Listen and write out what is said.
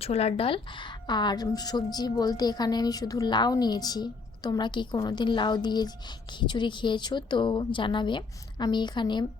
ছোলার ডাল। আর সবজি বলতে এখানে আমি শুধু লাউ নিয়েছি। তোমরা কি কোনো দিন লাউ দিয়ে খিচুড়ি খেয়েছো তো জানাবে। আমি এখানে।